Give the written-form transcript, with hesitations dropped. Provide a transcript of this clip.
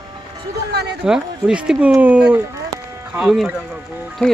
수동만 해도 어? 우리 스티브 용인. 가장 가고. 통해.